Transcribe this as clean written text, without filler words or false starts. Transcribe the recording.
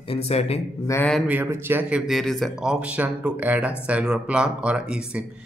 In setting, then we have to check if there is an option to add a cellular plan or a eSIM.